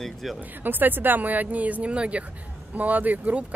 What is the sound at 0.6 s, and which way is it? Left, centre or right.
Speech, right.